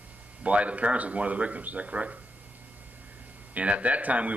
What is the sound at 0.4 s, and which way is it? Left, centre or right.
Speech, right.